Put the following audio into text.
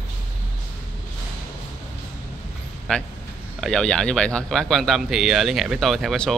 Đấy, dạo dạo như vậy thôi. Các bác quan tâm thì liên hệ với tôi theo cái số.